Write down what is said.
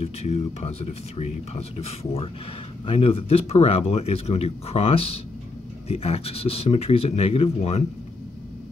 2, positive 3, positive 4. I know that this parabola is going to cross the axis of symmetries at negative 1.